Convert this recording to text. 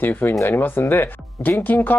ていう風になりますんで、現金価